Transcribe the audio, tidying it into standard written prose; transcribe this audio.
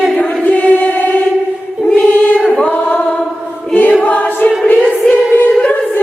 Людей. Мир вам и вашим близким и друзьям.